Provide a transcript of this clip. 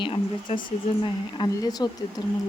आंब्याचा सीझन आहे, आणलेच होते तर म्हणलं.